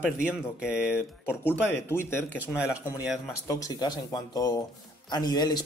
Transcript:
Perdiendo, que por culpa de Twitter, que es una de las comunidades más tóxicas en cuanto a niveles.